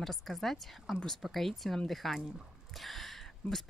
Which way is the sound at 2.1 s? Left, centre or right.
Centre.